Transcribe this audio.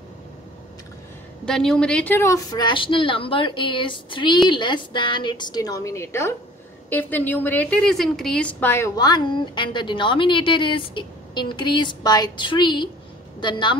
The numerator of rational number is 3 less than its denominator. If the numerator is increased by 1 and the denominator is increased by 3, the